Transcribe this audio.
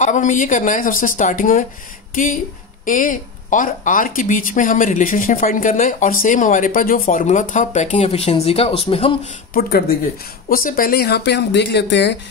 अब हमें ये करना है सबसे स्टार्टिंग में कि ए और आर के बीच में हमें रिलेशनशिप फाइंड करना है और सेम हमारे पास जो फॉर्मूला था पैकिंग एफिशिएंसी का उसमें हम पुट कर देंगे। उससे पहले यहाँ पे हम देख लेते हैं।